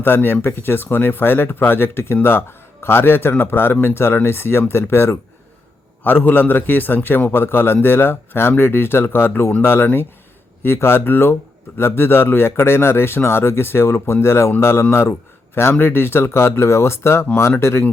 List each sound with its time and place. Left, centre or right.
0.0 s a man's voice: left
6.0 s a man's voice: left